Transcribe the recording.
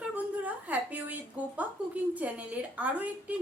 বন্ধুরা, happy with Gopa cooking চ্যানেলের আরও একটি